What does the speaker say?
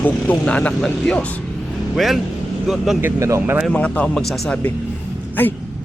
Bugtong na anak ng Diyos. Well, don't get me wrong. Maraming mga tao magsasabi, ay,